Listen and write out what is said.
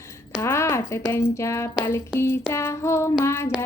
थाट त्यांच्या पालखीचा हो माझ्या.